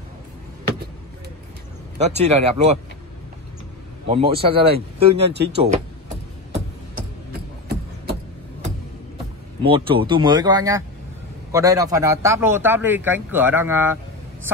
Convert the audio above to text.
Rất chi là đẹp luôn. Một mẫu xe gia đình tư nhân chính chủ, một chủ tu mới các bác nhá. Còn đây là phần táp lô táp ly cánh cửa đang.